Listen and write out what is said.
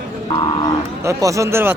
তবে পছন্দের।